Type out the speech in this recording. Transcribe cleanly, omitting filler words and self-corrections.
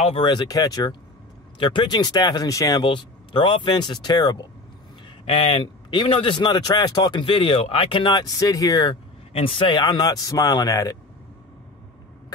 Alvarez at catcher. Their pitching staff is in shambles. Their offense is terrible. And even though this is not a trash talking video, I cannot sit here and say I'm not smiling at it.